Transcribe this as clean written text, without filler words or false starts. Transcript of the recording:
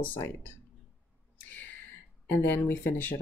Site. And then we finish it.